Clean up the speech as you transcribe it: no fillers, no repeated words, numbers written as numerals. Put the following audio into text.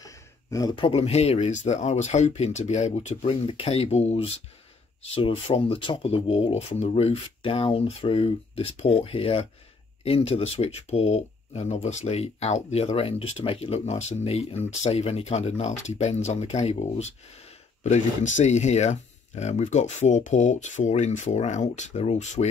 Now the problem here is that I was hoping to be able to bring the cables sort of from the top of the wall or from the roof down through this port here into the switch port and obviously out the other end, just to make it look nice and neat and save any kind of nasty bends on the cables. But as you can see here, we've got four ports, four in, four out. They're all switched.